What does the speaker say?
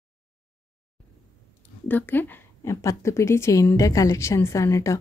ഇതൊക്കെ 10 പിടി ചെയിനിന്റെ കളക്ഷൻസാണ് കേട്ടോ.